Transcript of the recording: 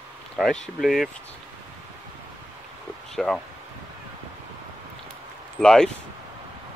Alsjeblieft. Goed zo. Blijf.